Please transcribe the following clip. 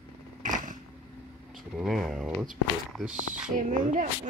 So now let's put this sword.